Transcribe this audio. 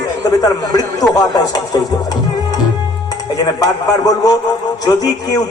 তবে তার মৃত্যু হওয়াটাই সবচাইতে ভালো। এই জন্য বারবার বলবো, যদি কেউ